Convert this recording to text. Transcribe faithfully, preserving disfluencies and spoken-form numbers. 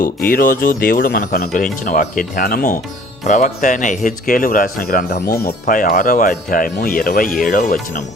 ఈరోజు దేవుడు మనకు అనుగ్రహించిన వాక్య ధ్యానము ప్రవక్త అయిన యెహెజ్కేలు వ్రాసిన గ్రంథము ముప్పై ఆరవ అధ్యాయము ఇరవై ఏడవ వచనము.